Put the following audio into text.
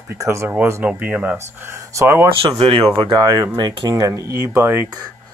Because there was no BMS. So I watched a video of a guy making an e-bike.